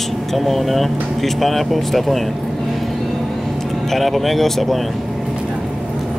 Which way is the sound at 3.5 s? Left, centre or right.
Centre.